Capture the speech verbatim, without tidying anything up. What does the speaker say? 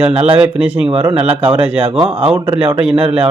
இதில் நல்லாவே ஃபினிஷிங் வரும், நல்லா கவரேஜ் ஆகும். அவுட்டர்லேயாகட்டும் இன்னர்லேயாகட்டும்.